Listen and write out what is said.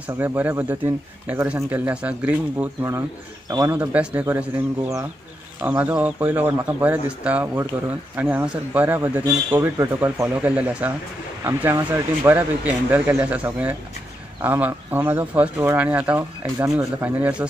सगळे बऱ्या पद्दतीन डेकोरेशन केल्लें आसा. ग्रीन बूथ म्हणून one of the best decoration in Goa. म्हाजो हो पयलो वोट, म्हाका बरें दिसता वोट करून आनी हांगासर बऱ्या पद्दतीन Covid protocol follow केल्लेले आसा. आमच्या हांगासर टीम बऱ्या पैकी हँडल केल्ले आसा सगळें. हो म्हाजो फर्स्ट वोट आनी आतां एग्जामीक वतलो, फायनल इयरचो.